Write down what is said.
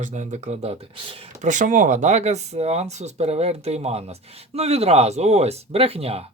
Можна не докладати. Про що мова? Дагас, Ансус, перевернутий Маннас. Ну відразу, ось, брехня.